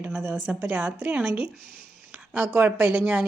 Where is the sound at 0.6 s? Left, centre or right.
Right.